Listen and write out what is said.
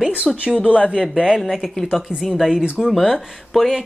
Bem sutil do La Vie Est Belle, né, que é aquele toquezinho da Iris Gourmand, porém.